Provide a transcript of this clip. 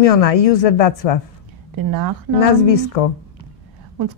Imiona Józef Wacław. Den Nachnamen. Nazwisko. Und